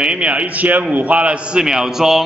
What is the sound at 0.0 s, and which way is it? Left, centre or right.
A man's voice, right.